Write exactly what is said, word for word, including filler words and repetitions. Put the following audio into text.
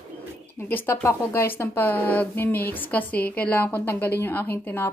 Nag-stop ako guys ng pag-mix kasi kailangan kong tanggalin yung aking tinapay.